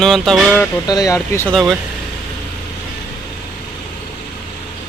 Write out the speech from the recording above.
ಅಂತಾವ total ಎರಡು piece ಅದಾವೆ.